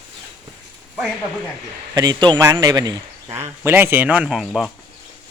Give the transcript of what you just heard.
บ่เห็นปลาบึกแห้งติ บัดนี้โต้งวางได้บัดนี้ จ้า มื้อแลงสิให้นอนห้องบ่